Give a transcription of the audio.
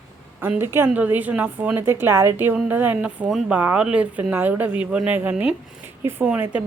అందుకే అందులో తీసిన. నా ఫోన్ అయితే క్లారిటీ ఉండదు, అండ్ నా ఫోన్ బాగాలేదు ఫ్రెండ్. నాది కూడా వివోనే కానీ ఈ ఫోన్ అయితే.